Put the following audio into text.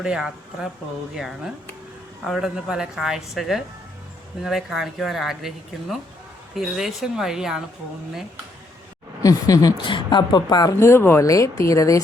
യാത്ര പോവുകയാണ്. അവിടെ നിന്ന് പല കാഴ്ചകൾ നിങ്ങളെ കാണിക്കുവാൻ ആഗ്രഹിക്കുന്നു. തീരദേശം വഴിയാണ് പോകുന്നത്. അപ്പോൾ പറഞ്ഞതുപോലെ തീരദേശ.